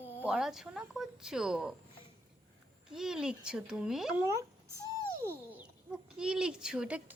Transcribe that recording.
পড়াশোনা করছো? কি লিখছো তুমি? আমরা কি লিখছো? এটা?